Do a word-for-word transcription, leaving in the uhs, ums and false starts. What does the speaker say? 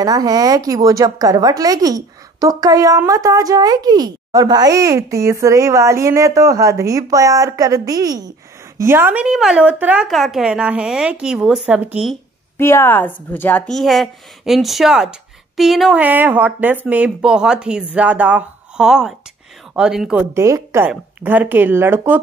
कहना है कि वो जब करवट लेगी तो कयामत आ जाएगी। और भाई तीसरी वाली ने तो हद ही प्यार कर दी। यामिनी मल्होत्रा का कहना है कि वो सबकी प्यास बुझाती है। इन शॉर्ट तीनों हैं हॉटनेस में बहुत ही ज्यादा हॉट और इनको देखकर घर के लड़कों।